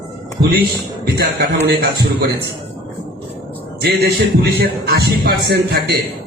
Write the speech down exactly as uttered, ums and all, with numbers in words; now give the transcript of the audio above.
Police বিচার কাঠামো নিয়ে কাজ শুরু করেছে। যে দেশে পুলিশের আশি পার্সেন্ট থাকে।